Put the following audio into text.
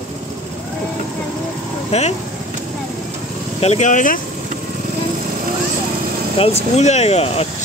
हैं? कल क्या होएगा? कल स्कूल जाएगा। अच्छा।